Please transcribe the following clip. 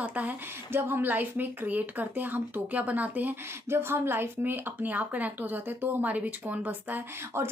आता है। जब हम लाइफ में क्रिएट करते हैं हम तो क्या बनाते हैं, जब हम लाइफ में अपने आप कनेक्ट हो जाते हैं तो हमारे बीच कौन बसता है, और।